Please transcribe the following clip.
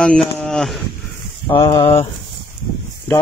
Ng